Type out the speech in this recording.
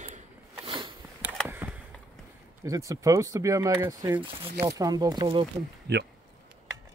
Is it supposed to be a magazine last hand bolt hold open? Yeah.